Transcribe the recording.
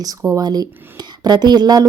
తెలుసుకోవాలి. ప్రతి ఇల్లాలు.